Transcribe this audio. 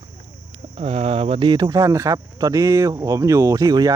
สวัสดีทุกท่านนะครับ ตอนนี้ผมอยู่ที่อุทยาน